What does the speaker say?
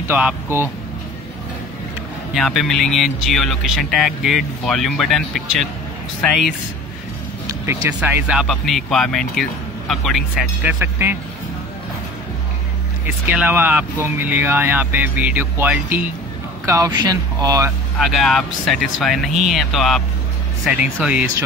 तो आपको यहाँ पे मिलेंगे geo location tag, grid, volume button, picture size. Picture size आप अपनी रिक्वायरमेंट के अकॉर्डिंग सेट कर सकते हैं। इसके अलावा आपको मिलेगा यहाँ पे वीडियो क्वालिटी का ऑप्शन, और अगर आप सेटिस्फाई नहीं हैं तो आप सेटिंग्स को रिस्टोर।